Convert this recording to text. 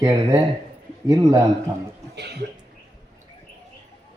ಕೇಳಿದೆ, ಇಲ್ಲ ಅಂತಂದು.